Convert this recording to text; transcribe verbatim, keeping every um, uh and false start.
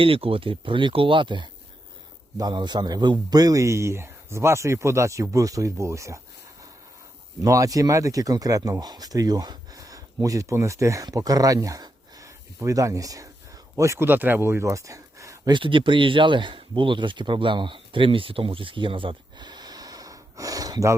Вилікувати, пролікувати. Дана Олександра, ви вбили її. З вашої подачі вбивство відбулося. Ну а ці медики конкретно в Стрию мусять понести покарання, відповідальність. Ось куди треба було відвести. Ви ж тоді приїжджали, було трошки проблема, три місяці тому чи скільки назад. Дали.